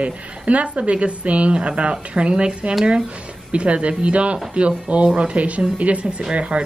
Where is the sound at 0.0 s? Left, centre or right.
Right.